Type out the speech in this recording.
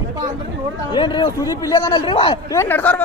ಏನ್ರಿ ಸುದೀಪ್ ಇಲ್ಲೇ ಅದಾನಲ್ರಿ? ಏನ್ ನಡ್ಸಾರ?